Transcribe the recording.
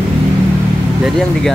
Jadi yang diganti